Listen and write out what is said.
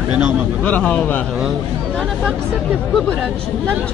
به نام. برو هوا بخیر. نه، فقط قسە بکە، ببورە.